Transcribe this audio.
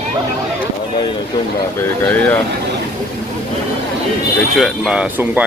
Ở đây nói chung là về cái chuyện mà xung quanh.